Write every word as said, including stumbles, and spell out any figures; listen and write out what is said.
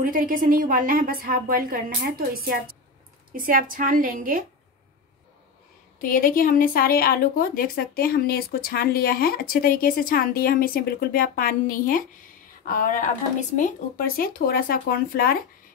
पूरी तरीके से नहीं उबालना है, बस हाफ बॉईल करना है। तो इसे आप इसे आप छान लेंगे। तो ये देखिए हमने सारे आलू को देख सकते हैं हमने इसको छान लिया है, अच्छे तरीके से छान दिया हम, इसमें बिल्कुल भी आप पानी नहीं है। और अब हम इसमें ऊपर से थोड़ा सा कॉर्नफ्लावर।